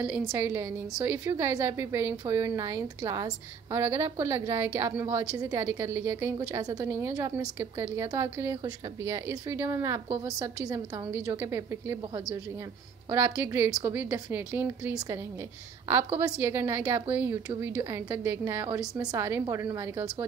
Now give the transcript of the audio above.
Inside Learning. So if you guys are preparing for your 9th class और अगर आपको लग रहा है कि आपने बहुत अच्छे से तैयारी कर ली है, कहीं कुछ ऐसा तो नहीं है जो आपने स्किप कर लिया, तो आपके लिए खुशखबरी है। इस वीडियो में मैं आपको वो सब चीज़ें बताऊंगी जो कि पेपर के लिए बहुत ज़रूरी हैं और आपके ग्रेड्स को भी डेफिनेटली इंक्रीज़ करेंगे। आपको बस ये करना है कि आपको ये YouTube video and तक देखना है और इसमें सारे इंपॉर्टेंट न्यूमेरिकल्स को।